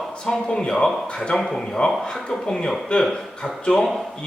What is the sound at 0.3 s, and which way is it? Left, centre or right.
Speech, left.